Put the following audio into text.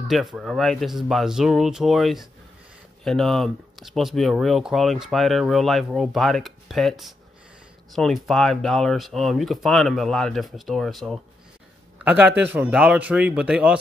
Different, all right? This is by Zuru Toys, and it's supposed to be a real crawling spider, real life robotic pets. It's only $5. You can find them at a lot of different stores. So I got this from Dollar Tree, but they also